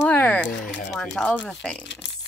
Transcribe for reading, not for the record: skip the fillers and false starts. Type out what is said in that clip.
I want all the things.